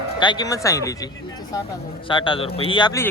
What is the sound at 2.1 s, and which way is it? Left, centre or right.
Speech, centre.